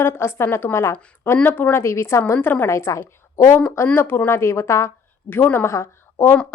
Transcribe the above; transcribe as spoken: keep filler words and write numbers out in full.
करत असताना तुम्हाला अन्नपूर्णा देवीचा मंत्र म्हणायचा आहे. ओम अन्नपूर्णा देवता भ्यो नमः. ओम.